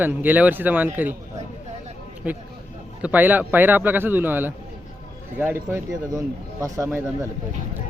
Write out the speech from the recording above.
गेल्या वर्षीचा मानकरी. तर पहिला पायरा आपला कसा जुळून आला? ती गाडी पळते आता, 2, 5, 6 मैदान झाले पळते.